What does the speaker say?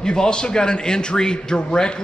You've also got an entry directly